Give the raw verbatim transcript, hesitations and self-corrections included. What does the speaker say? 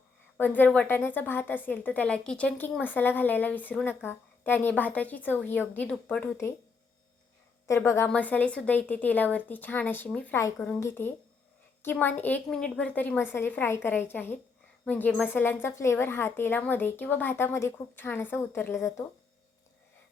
पण जर वाटाण्याचा भात असेल तर त्याला किचन किंग मसाला घालायला विसरू नका, त्याने भाताची चव ही अगदी दुप्पट होते. तर बघा, मसालेसुद्धा इथे तेलावरती छान असे मी फ्राय करून घेते. किमान एक मिनिटभर तरी मसाले फ्राय करायचे आहेत, म्हणजे मसाल्यांचा फ्लेवर हा तेलामध्ये किंवा भातामध्ये खूप छान असा उतरला जातो.